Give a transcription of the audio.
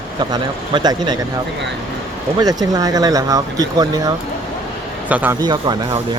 สอบถามนะครับมาจากที่ไหนกันครับ ผมมาจากเชียงรายกันเลยเหรอครับ กี่คนนี่ครับ สอบถามพี่เขาก่อนนะครับดี